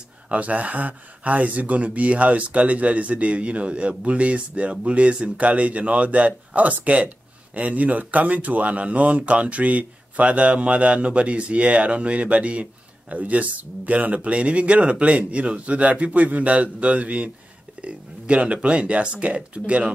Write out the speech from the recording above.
I was like, how is it going to be? How is college like? They said, they, you know, bullies, there are bullies in college and all that. I was scared. And, you know, coming to an unknown country, father, mother, nobody is here. I don't know anybody. I just get on the plane. Even get on the plane, you know, so there are people even that don't even get on the plane. They are scared to get on.